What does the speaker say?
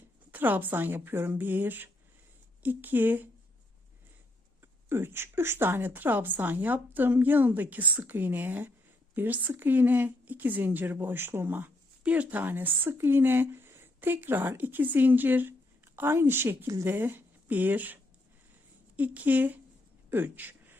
Trabzan yapıyorum. 1, 2, 3. 3 tane trabzan yaptım. Yanındaki sık iğneye bir sık iğne, iki zincir boşluğuma bir tane sık iğne, tekrar iki zincir, aynı şekilde 1, 2, 3.